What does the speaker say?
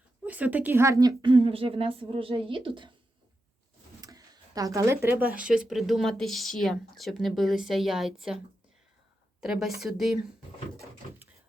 Ось отакі гарні вже в нас врожаї тут. Так, але треба щось придумати ще, щоб не билися яйця. Треба сюди.